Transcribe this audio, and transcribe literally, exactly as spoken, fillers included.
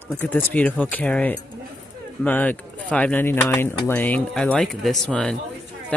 Look at this beautiful carrot mug, five ninety-nine Lang. I like this one.